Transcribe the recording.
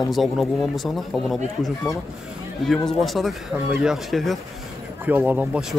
Kanalimizga obuna bo'lmagan bo'lsanglar, obuna bo'lib qo'yishni unutmanglar. Videomizni boshladik. Hammaga yaxshi kayfiyat. Quyonlardan boshlayveramiz.